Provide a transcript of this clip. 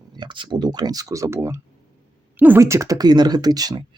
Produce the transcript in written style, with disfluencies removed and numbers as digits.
Як це буде українською, забула. Ну, витік такий енергетичний.